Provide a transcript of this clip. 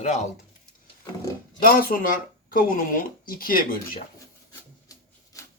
Aldım. Daha sonra kavunumu ikiye böleceğim.